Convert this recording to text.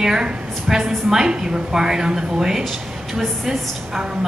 His presence might be required on the voyage to assist our